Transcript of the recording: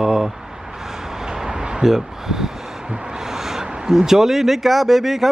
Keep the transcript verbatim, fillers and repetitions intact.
Yep. Jolie, Nika, baby, come.